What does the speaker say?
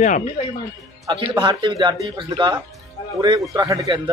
अखिल भारतीय विद्यार्थी परिषद का पूरे उत्तराखंड के अंदर।